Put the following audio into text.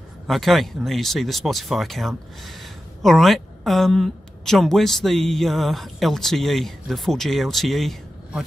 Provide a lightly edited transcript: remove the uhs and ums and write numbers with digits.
Okay, and there you see the Spotify account. All right, John, where's the LTE, the 4G LTE?